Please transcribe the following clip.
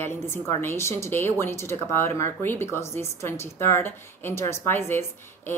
In this incarnation today, we need to talk about Mercury because this 23rd enters Pisces.